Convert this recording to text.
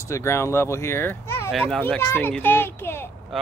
To ground level here, and now next thing you do.